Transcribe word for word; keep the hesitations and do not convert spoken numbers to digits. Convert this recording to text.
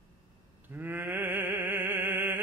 Te.